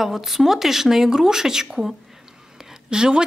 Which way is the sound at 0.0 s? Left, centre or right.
Centre.